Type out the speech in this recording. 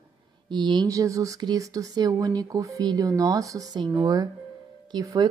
e em Jesus Cristo, seu único Filho, nosso Senhor, que foi